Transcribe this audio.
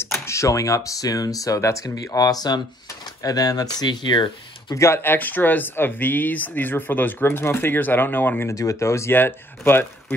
Showing up soon, so that's gonna be awesome. And then let's see here. We've got extras of these. These were for those Grimsmo figures. I don't know what I'm gonna do with those yet, but we